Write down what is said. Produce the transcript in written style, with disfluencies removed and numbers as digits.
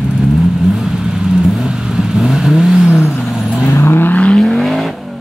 (no speech)